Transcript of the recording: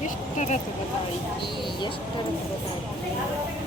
ಎಷ್ಟರ ತಗೋತಾಳ ಈಕಿ, ಎಷ್ಟರ ತಗೋತಾಳ.